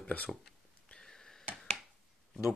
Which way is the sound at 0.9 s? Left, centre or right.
Centre.